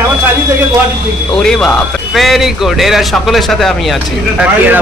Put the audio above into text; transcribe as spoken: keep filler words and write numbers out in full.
ওরে বাপ, very good. এরা সকলের সাথে আমি আছি।